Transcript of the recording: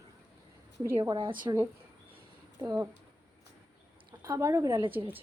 Video করা আছে অনেক। তো আবারও বিড়ালে চিরেছে।